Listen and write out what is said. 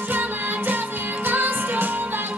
Drama doesn't last all that.